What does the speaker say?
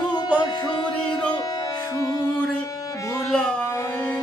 বাঁশরীর সুরে ভুলায়।